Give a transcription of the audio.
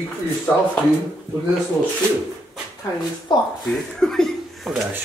For yourself, dude. Look at this little shoe. Tiny as fuck, dude. Look at that.